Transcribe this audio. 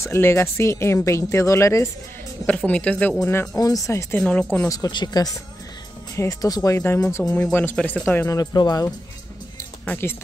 Legacy en $20. El perfumito es de una onza. Este no lo conozco, chicas. Estos White Diamond son muy buenos, pero este todavía no lo he probado. Aquí está.